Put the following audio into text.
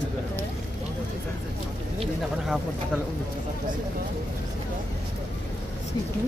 Hindi na ako nakapunta sa loob.